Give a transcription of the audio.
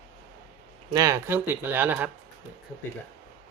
น่าเครื่องติดมาแล้วนะครับ เครื่องติดแล้ว